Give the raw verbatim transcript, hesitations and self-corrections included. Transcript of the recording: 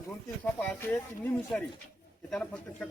दोन तीन साप असे आहेत की निमविषारी, की त्यांना फक्त.